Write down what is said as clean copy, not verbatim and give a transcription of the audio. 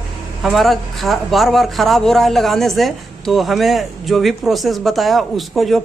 हमारा बार बार ख़राब हो रहा है लगाने से, तो हमें जो भी प्रोसेस बताया उसको जो।